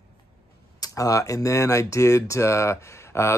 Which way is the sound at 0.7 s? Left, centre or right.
Left.